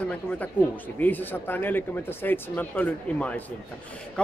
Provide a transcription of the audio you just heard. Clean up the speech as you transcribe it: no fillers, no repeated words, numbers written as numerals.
76, 547 pölyn imaisinta.